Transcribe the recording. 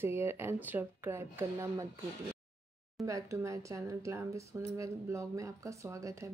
Share and subscribe करना मत भूलिए। Back to my channel glam with Sonal blog में आपका स्वागत है।